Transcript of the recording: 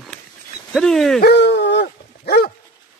Hadi.